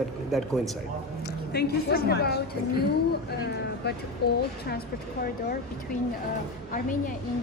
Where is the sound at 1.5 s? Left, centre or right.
Left.